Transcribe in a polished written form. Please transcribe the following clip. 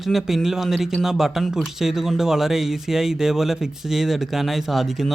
പിന്നിൽ വന്നിരിക്കുന്ന button push ചെയ്തുകൊണ്ട് വളരെ ഈസിയായി ഇതേപോലെ ഫിക്സ് ചെയ്തെടുക്കാനായി സാധിക്കുന്നു.